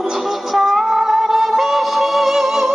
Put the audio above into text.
চার বেশি।